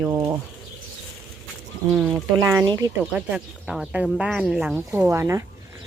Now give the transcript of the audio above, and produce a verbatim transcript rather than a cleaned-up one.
อยู่ อืมตุลานี้พี่ตุก็จะต่อเติมบ้านหลังครัวนะ